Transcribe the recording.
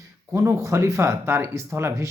কোনো খলিফা তার স্থলাভিষিক্ত।